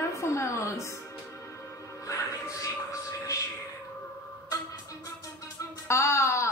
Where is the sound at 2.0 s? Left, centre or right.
Left.